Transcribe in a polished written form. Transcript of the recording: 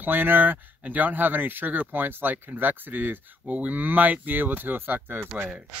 planar and don't have any trigger points like convexities where we might be able to affect those layers.